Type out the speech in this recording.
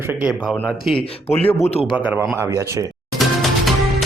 શકે એ ભાવનાથી polio booth ઊભા કરવામાં આવ્યા છે.